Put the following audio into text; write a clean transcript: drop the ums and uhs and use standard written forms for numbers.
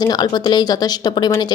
অল্প তেলেই যথেষ্ট পরিমাণে।